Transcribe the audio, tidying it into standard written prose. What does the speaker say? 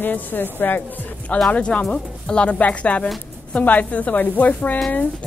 To expect a lot of drama, a lot of backstabbing, somebody stealing somebody's boyfriend.